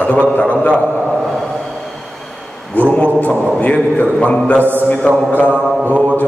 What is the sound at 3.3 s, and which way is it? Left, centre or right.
Speech, right.